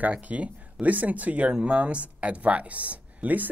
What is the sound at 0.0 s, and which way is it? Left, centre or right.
Speech, right.